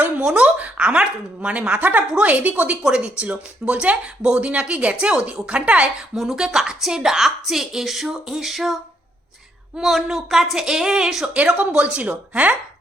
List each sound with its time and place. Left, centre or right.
0.2 s speech: centre
6.1 s a woman's voice: centre
11.3 s speech: right